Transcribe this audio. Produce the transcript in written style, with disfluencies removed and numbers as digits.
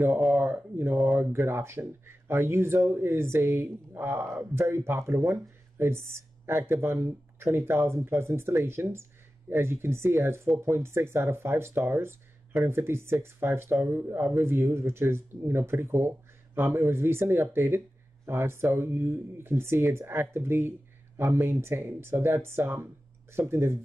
Are a good option. Yuzo is a very popular one. It's active on 20,000 plus installations. As you can see, it has 4.6 out of 5 stars, 156 five-star reviews, which is pretty cool. It was recently updated, so you can see it's actively maintained. So that's something that's